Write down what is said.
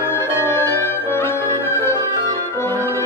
(no speech)